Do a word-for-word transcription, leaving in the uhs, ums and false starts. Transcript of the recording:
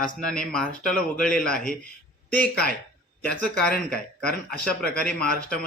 शासनाने महाराष्ट्राला वगळलेलं आहे, ते काय, त्याचं कारण काय? कारण अशा प्रकारे महाराष्ट्रामध्ये.